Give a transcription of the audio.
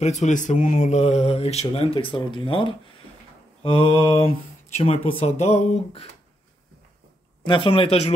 Prețul este unul excelent, extraordinar. Ce mai pot să adaug? Ne aflăm la etajul